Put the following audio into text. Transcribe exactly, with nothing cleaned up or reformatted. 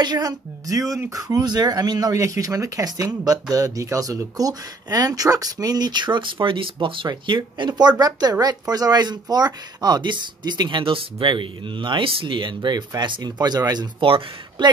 Treasure Hunt Dune Cruiser. I mean, not really a huge amount of casting, but the decals will look cool. And trucks, mainly trucks for this box right here. And the Ford Raptor, right? Forza Horizon four. Oh, this, this thing handles very nicely and very fast in Forza Horizon four. Play.